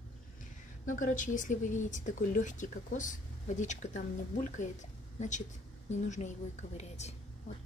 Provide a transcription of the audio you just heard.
Ну, короче, если вы видите такой легкий кокос, водичка там не булькает, значит, не нужно его и ковырять. Вот.